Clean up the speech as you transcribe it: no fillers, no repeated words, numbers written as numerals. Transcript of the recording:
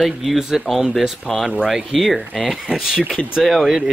They use it on this pond right here, and as you can tell, it